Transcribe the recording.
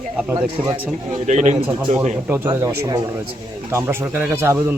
আপনারা দেখতে পাচ্ছেন চলে গেছে, এখন বড় ঘরটাও চলে যাওয়ার সম্ভাবনা রয়েছে। তো আমরা সরকারের কাছে আবেদন।